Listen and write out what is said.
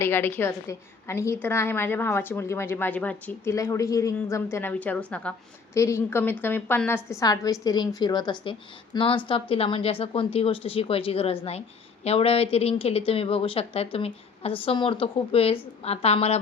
गाडी गाडी खेळत होते. आणि ही तर आहे माझ्या भावाची मुलगी, म्हणजे माझी भाची. तिला एवढी ही रिंग जमते ना, विचारूच नका. ते रिंग कमीत कमी 50 ते 60 वेळेस ती रिंग फिरवत असते नॉनस्टॉप. तिला म्हणजे असं कोणतीही गोष्ट शिकवायची गरज नाही. एवढ्या वेळ ती रिंग केली, तुम्ही बघू शकताय. तुम्ही असं समोर तर खूप वेळेस आता आम्हाला.